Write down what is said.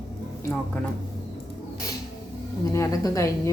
നോക്കണം. അങ്ങനെ അതൊക്കെ കഴിഞ്ഞ്.